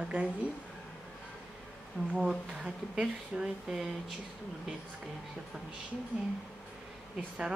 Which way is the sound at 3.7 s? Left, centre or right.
Centre.